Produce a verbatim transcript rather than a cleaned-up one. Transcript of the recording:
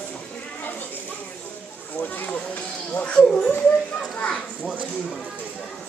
What do you what do you, what do you want to be then?